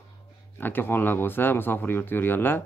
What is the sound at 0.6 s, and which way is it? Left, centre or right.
Speech, left.